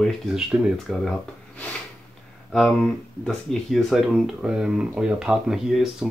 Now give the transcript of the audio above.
Ich diese Stimme jetzt gerade habe. Dass ihr hier seid und euer Partner hier ist zum